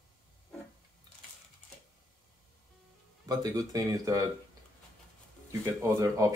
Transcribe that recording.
But the good thing is that you get other options.